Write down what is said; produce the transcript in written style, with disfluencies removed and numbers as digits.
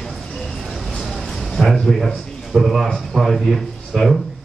As we have seen over the last 5 years or so,